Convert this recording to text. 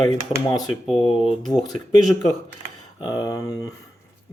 Інформацію по двох цих пижиках.